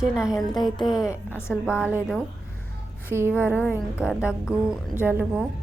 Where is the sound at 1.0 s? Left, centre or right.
Centre.